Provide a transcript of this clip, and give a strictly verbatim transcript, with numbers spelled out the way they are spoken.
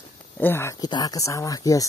Ya, kita ke sawah guys.